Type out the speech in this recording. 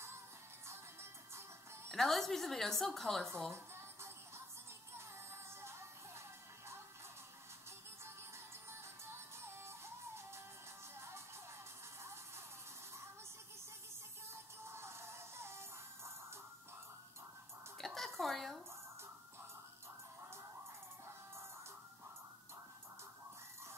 And I love this music video, it's so colorful. Get that choreo.